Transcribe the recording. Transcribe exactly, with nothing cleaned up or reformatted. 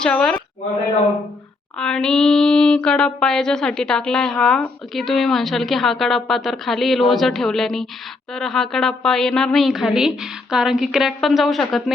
याच्यावर. आणि कडाप्पा याच्यासाठी टाकला आहे हा की तुम्ही म्हणशाल की हा कडाप्पा तर खाली येईल ओझं ठेवल्याने, तर हा कडाप्पा येणार नाही खाली, कारण की क्रॅक पण जाऊ शकत नाही.